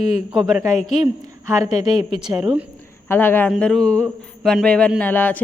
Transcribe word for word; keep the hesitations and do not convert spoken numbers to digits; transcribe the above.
కొబ్బరికాయకి హారతి అయితే ఇప్పించారు. అలాగా అందరూ one by one అలా.